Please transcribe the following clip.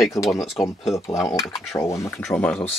Take the one that's gone purple out, not the control one. The control might as well